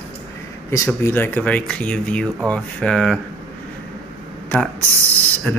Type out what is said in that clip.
This will be like a very clear view of that's an